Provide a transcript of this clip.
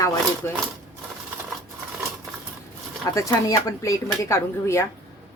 आवाज येतोय. आता छान हे आपण प्लेटमध्ये काढून घेऊया.